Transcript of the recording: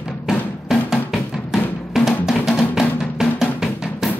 (no speech)